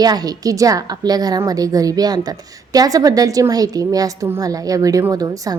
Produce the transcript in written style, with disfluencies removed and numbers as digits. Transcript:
आहे की ज्या आपल्या घरामध्ये गरिबी आणतात, त्याचबद्दलची माहिती मी आज तुम्हाला या व्हिडिओमधून सांग.